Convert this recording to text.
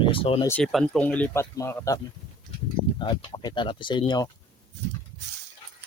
So naisipan kong ilipat, mga katami. At pakita natin sa inyo.